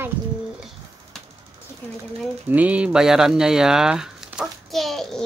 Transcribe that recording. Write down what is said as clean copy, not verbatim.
Lagi. Oke, teman-teman. Ini bayarannya ya. Oke.